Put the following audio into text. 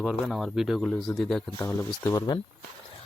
পারবেন। আমার ভিডিওগুলো যদি দেখেন তাহলে বুঝতে পারবেন।